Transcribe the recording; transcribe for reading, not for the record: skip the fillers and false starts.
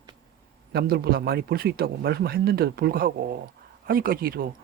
남들보다 많이 벌 수 있다고 말씀했는데도 불구하고 아직까지도.